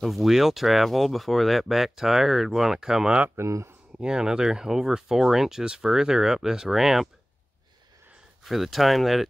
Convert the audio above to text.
of wheel travel before that back tire would want to come up, and yeah, another over 4 inches further up this ramp for the time that it